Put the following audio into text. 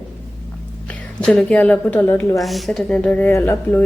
জলকীয়া অলপো তলত লোৱা হৈছে, তেনেদৰে অলপ লৈ।